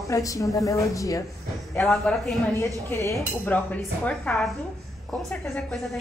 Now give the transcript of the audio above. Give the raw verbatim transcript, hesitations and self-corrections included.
O pratinho da Melodia. Ela agora tem mania de querer o brócolis cortado. Com certeza é coisa da